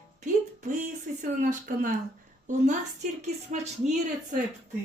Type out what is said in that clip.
Підписуйся на наш канал. У нас тільки смачні рецепти.